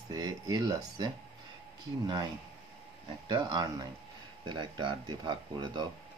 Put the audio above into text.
এল আছে, কি নাই? একটা আর নাই। তাহলে একটা আর দিয়ে ভাগ করে দাও।